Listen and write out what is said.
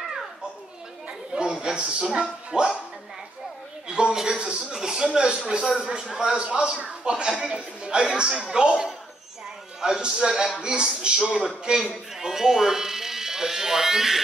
Oh, you're going against the Sunnah? What? You're going against the Sunnah? The Sunnah is to recite as much Bukhari as possible. Well, I didn't say don't. I just said at least show the king, the Lord, that you are interested.